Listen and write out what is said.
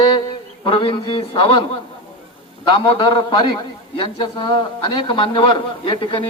प्रवीणजी सावंत, दामोदर पारीख यांच्यासह अनेक मान्यवर या ठिकाणी.